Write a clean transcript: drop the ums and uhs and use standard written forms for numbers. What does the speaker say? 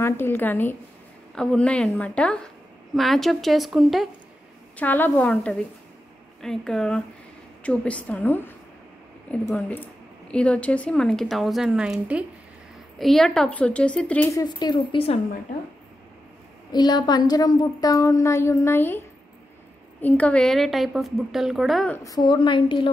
ఆంటీలు కానీ అవి ఉన్నాయన్నమాట. మ్యాచప్ చేసుకుంటే చాలా బాగుంటుంది. ఇంకా చూపిస్తాను, ఇదిగోండి. ఇది వచ్చేసి మనకి 1090. ఇయర్ టాప్స్ వచ్చేసి 350 రూపీస్ అనమాట. ఇలా పంజరం బుట్ట ఉన్నాయి, ఇంకా వేరే టైప్ ఆఫ్ బుట్టలు కూడా 490లో.